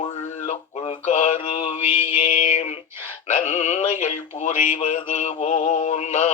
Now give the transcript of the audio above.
உள்ளுக்குள் கருவியே நன்மைகள் புரிவது போல்.